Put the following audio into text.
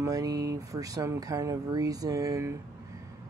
Money for some kind of reason.